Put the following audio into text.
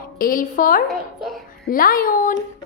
L for lion.